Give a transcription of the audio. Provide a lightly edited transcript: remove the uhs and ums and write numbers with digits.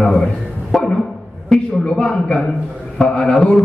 Bueno, ellos lo bancan al Adolfo.